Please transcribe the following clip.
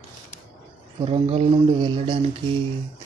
వరంగల్ నుండి వెళ్ళడానికి.